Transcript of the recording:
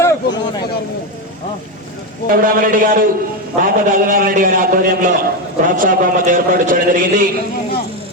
రఘురామరెడ్డి గారు, మహమ్మద్ ఆదినారాయణ రెడ్డి గారి ఆధ్వర్యంలో ప్రోత్సాహ బహుమతి ఏర్పాటు చేయడం జరిగింది.